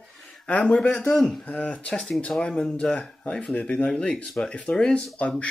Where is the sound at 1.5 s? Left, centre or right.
Left.